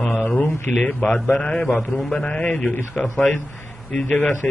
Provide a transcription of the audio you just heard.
Room के लिए bath बनाया है, बाथरूम बनाया है, जो इसका साइज इस जगह से।